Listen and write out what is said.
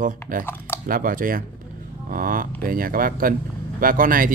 Thôi, đây, lắp vào cho em. Đó, về nhà các bác cân. Và con này thì.